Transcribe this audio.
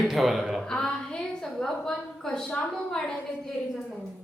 ठेवायला लागेल आपल्याला. आहे सगळं, पण कशामुळे वाढायला ते रिझन नाही.